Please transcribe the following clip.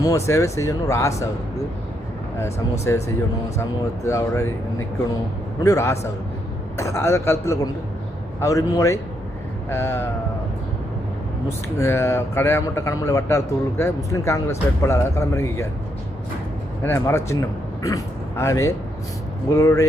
சமூக சேவை செய்யணும்னு ஒரு ஆசை அவருக்கு. சமூக சேவை செய்யணும், சமூகத்தை அவரோட நிற்கணும் அப்படி ஒரு ஆசை அவருக்கு. அதை கருத்தில் கொண்டு அவர் இம்முறை கடையாமட்ட கணமலை வட்டாரத்தூருக்கு முஸ்லீம் காங்கிரஸ் வேட்பாளராக களமிறங்கிக்கார். ஏன்னா மரச்சின்னம். ஆகவே உங்களுடைய